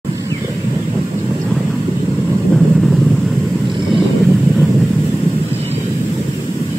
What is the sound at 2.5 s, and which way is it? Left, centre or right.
Vehicle, centre.